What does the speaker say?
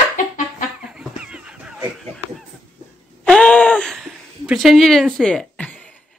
Pretend you didn't see it.